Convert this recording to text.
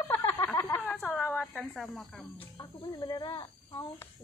Aku pengen solawatan sama kamu. Aku pun sebenarnya mau.